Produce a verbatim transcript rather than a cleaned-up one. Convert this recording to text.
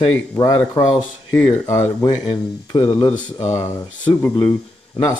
Tape right across here. I went and put a little uh, super glue, not